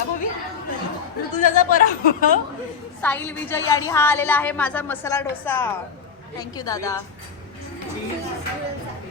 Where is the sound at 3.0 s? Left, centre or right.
Centre.